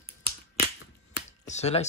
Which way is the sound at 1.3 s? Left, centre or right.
Left.